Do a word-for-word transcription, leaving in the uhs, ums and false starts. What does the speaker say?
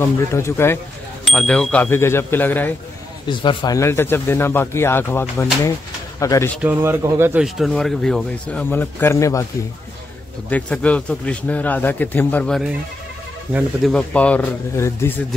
Complete हो चुका है और देखो काफ़ी गजब के लग रहा है। इस बार फाइनल टचअप देना बाकी, आँख वाख बनने, अगर स्टोन वर्क होगा तो स्टोन वर्क भी होगा इसमें, मतलब करने बाकी है। तो देख सकते हो दोस्तों कृष्ण राधा के थीम पर बन रहे हैं, गणपति बप्पा और रिद्धि सिद्धि।